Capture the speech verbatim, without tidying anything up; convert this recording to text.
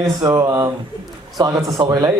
सो स्वागत छ सबैलाई।